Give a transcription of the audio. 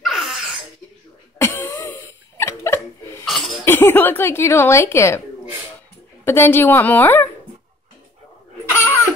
You look like you don't like it. But then do you want more?